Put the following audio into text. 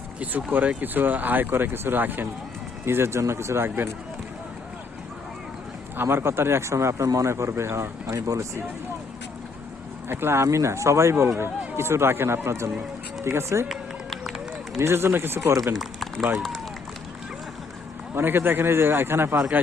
কিছু করে, কিছু আয় করে, কিছু রাখেন, নিজের জন্য কিছু রাখবেন। আমার কথাটাই একসময় আপনার মনে পড়বে, হ্যাঁ আমি বলেছি। একলা আমি না, সবাই বলবে, কিছু রাখেন আপনার জন্য, ঠিক আছে? নিজের জন্য কিছু করবেন ভাই। অনেকে দেখেন এই যে এখানে পার্কে।